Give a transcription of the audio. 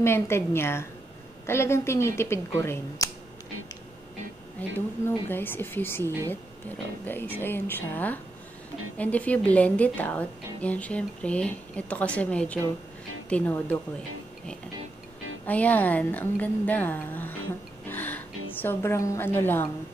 Pigmented niya, talagang tinitipid ko rin. I don't know, guys, if you see it. Pero guys, ayan siya. And if you blend it out, yan syempre, ito kasi medyo tinodo ko eh. Ayan. Ayan, ang ganda. Sobrang ano lang.